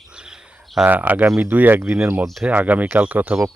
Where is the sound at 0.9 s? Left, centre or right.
Right.